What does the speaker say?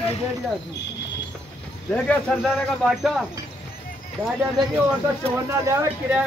देखे सरदार का बाटा गाड़िया देखिए और तो चवन्ना ले किराया।